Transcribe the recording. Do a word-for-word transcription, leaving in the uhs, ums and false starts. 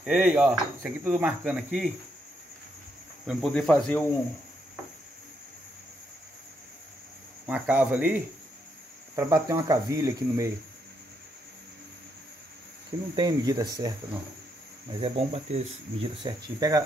Ei, ó, isso aqui tudo marcando aqui, pra eu poder fazer um, uma cava ali, pra bater uma cavilha aqui no meio. Que não tem medida certa, não. Mas é bom bater medida certinho. Pega.